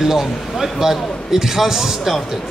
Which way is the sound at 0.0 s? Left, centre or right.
Centre.